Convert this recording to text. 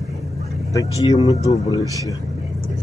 Такие мы добрые все.